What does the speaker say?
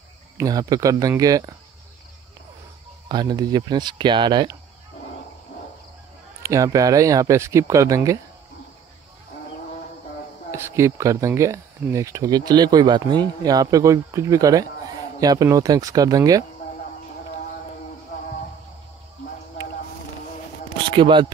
यहाँ पे कर देंगे, आने दीजिए फ्रेंड्स क्या आ रहा है, यहाँ पे आ रहा है, यहाँ पे स्किप कर देंगे, स्किप कर देंगे, नेक्स्ट हो गया। चलिए कोई बात नहीं, यहाँ पे कोई कुछ भी करे, यहाँ पे नो thanks कर देंगे। उसके बाद।